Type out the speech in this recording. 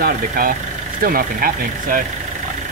Started the car, still nothing happening. So